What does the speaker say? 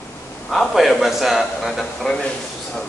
Apa ya bahasa rada keren yang susah?